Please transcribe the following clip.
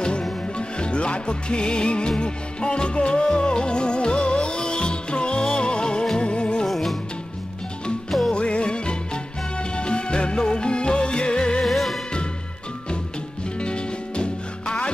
Like a king on a golden throne. Oh yeah, and oh yeah. I